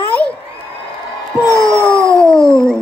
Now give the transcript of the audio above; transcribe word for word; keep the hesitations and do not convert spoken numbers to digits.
Boom!